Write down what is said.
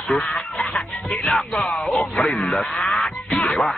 Ofrendas y brebajes.